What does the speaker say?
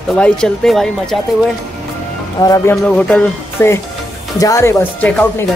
तो भाई चलते भाई मचाते हुए, और अभी हम लोग होटल से जा रहे, बस चेकआउट नहीं कर।